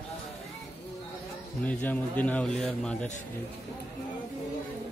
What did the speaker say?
নিজামুদ্দিন আউলিয়ার মাজার শরীফ।